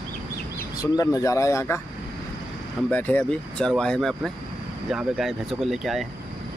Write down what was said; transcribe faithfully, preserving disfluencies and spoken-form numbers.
सुंदर नज़ारा है यहाँ का। हम बैठे हैं अभी चरवाहे में अपने, जहाँ पे गाय भैंसों को लेके आए हैं।